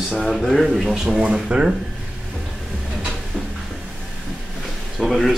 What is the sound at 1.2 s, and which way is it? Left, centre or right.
Speech, right.